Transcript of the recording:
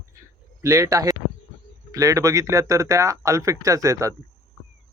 Plate आहे. Plate बघितल्या तर त्या अल्फेक्टच्याच येतात.